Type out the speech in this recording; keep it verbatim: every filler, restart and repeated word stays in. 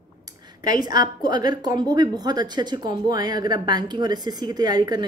Guys आपको अगर combo भी बहुत अच्छे अच्छे कॉम्बो आए हैं, अगर आप बैंकिंग और S S C की तैयारी करने।